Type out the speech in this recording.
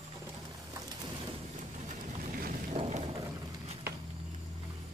(no speech)